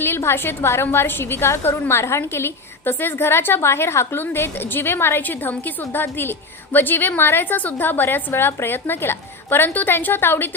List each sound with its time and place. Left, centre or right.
0.0 s a woman's voice: left